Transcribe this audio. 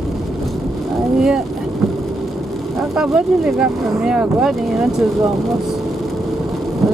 Aí, acabou de ligar pra mim agora, antes do almoço.